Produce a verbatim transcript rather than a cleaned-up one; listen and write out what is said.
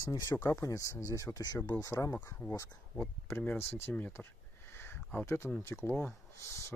Не все капанец, здесь вот еще был с рамок воск, вот примерно сантиметр. А вот это натекло с.